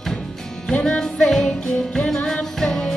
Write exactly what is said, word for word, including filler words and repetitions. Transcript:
You cannot fake it, cannot fake.